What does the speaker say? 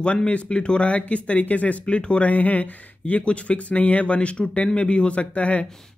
1 में स्प्लिट हो रहा है। किस तरीके से स्प्लिट हो रहे हैं ये कुछ फिक्स नहीं है, 1:10 में भी हो सकता है।